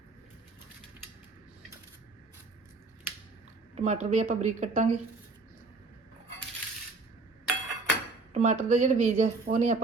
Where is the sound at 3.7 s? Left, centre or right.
Right.